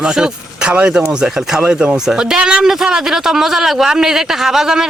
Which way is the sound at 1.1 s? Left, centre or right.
Centre.